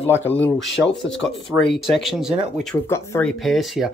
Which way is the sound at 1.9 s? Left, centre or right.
Centre.